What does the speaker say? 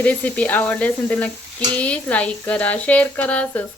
Recipe आवडली असेल तर नक्कीच लाईक करा, शेअर करा, सबस्क्राईब.